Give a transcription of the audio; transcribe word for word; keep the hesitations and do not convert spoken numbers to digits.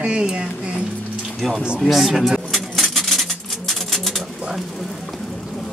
Oke ya, oke. Ya Allah.